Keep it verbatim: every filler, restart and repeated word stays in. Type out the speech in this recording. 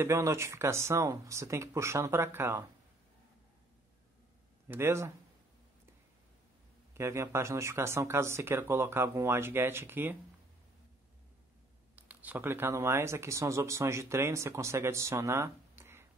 Receber uma notificação, você tem que ir puxando para cá, ó. Beleza? Quer vir a parte de notificação, caso você queira colocar algum widget aqui. Só clicar no mais, aqui são as opções de treino, você consegue adicionar.